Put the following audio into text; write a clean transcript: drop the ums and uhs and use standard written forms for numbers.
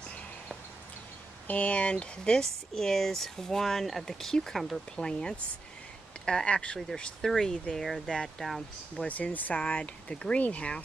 And this is one of the cucumber plants. Actually, there's three there that was inside the greenhouse.